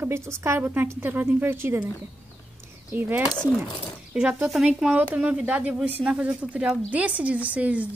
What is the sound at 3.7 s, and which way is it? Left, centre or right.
Speech, left.